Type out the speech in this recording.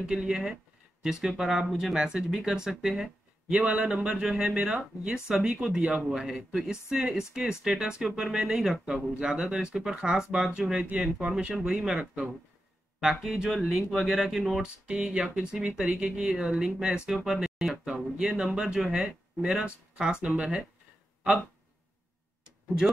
के लिए है, जिसके ऊपर आप मुझे मैसेज भी कर सकते हैं। ये वाला नंबर जो है मेरा, ये सभी को दिया हुआ है, तो इससे इसके स्टेटस के ऊपर मैं नहीं रखता हूँ ज़्यादातर। इसके ऊपर ख़ास बात जो रहती है, इन्फॉर्मेशन, वही मैं रखता हूँ। बाकी जो लिंक वगैरह की नोट्स की या किसी भी तरीके की लिंक मैं इसके ऊपर नहीं रखता हूँ। ये नंबर जो है मेरा खास नंबर है। अब जो